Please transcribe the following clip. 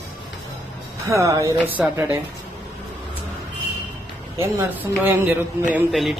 ఈరోజు సాటర్డే. ఏం నడుస్తుందో, ఏం జరుగుతుందో ఏం తెలియట్లేదు.